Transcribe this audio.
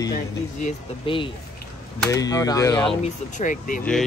Think it's just the best. Hold on, y'all. Let me subtract that.